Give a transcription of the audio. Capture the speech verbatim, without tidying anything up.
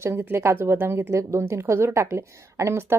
घेतले, काजू बदाम घेतले, दोन तीन खजूर टाकले आणि मस्त.